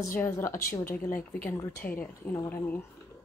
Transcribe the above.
जो है ज़रा अच्छी हो जाएगी, like we can rotate it, you know what I mean.